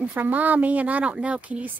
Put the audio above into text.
From mommy, and I don't know, can you see?